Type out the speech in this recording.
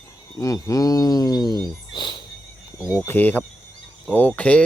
โอเคครับ โอเค